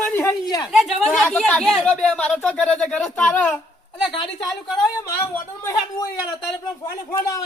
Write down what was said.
હે યાર. એટલે જવા દે યાર ઘેર. બે મારો તો ઘરે છે, ઘરે તારે. એટલે ગાડી ચાલુ કરો યાર, મારા ઓર્ડરમાં હેડવું હોય યાર. અત્યારે પેલો ફોને ફોન આવે.